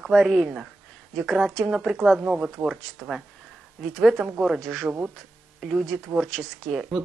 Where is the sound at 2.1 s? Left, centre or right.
Right.